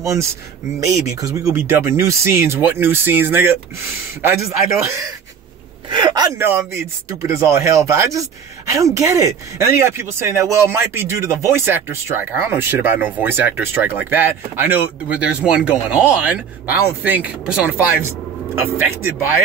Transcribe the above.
Ones, maybe, because we gonna be dubbing new scenes. What new scenes, nigga? I know I'm being stupid as all hell, but I don't get it. And then you got people saying that, well, it might be due to the voice actor strike. I don't know shit about no voice actor strike like that. I know there's one going on, but I don't think Persona 5's affected by it.